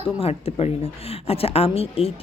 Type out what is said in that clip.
একদম হাঁটতে পারি না। আচ্ছা, আমি এই।